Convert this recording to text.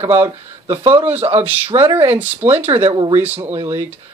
About the photos of Shredder and Splinter that were recently leaked.